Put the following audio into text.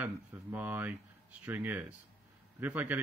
Length of my string is. But if I get